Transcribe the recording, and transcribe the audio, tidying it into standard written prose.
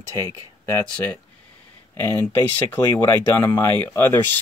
Take. That's it. And basically what I done on my other